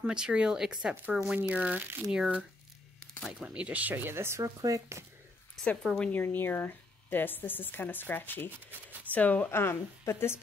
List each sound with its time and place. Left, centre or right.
0.0 s speech: centre
2.0 s speech: centre; by 4.4 s right
4.4 s speech: right
5.8 s speech: centre
6.3 s speech: left
8.5 s speech: right
9.1 s a woman's voice: left
9.5 s a woman's voice: left